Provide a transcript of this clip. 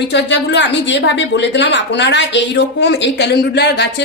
পরিচর্যাগুলো আমি যেভাবে বলে দিলাম, আপনারা এইরকম এই ক্যালেন্ডুলার গাছের।